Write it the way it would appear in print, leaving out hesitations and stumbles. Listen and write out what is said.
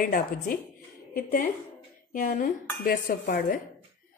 ಆಪುಜಿ. ಇತ್ತೆ ಯಾನು ಬೇರ್ಸೊಪ್ಪು ಪಾಡುವೆ.